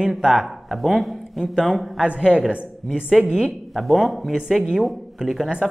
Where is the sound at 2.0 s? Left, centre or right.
Right.